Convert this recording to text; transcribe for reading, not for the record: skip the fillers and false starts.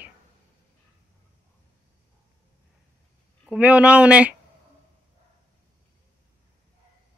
Comeu não, né?